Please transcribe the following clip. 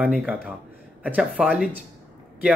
का था। अच्छा, फालिज क्या?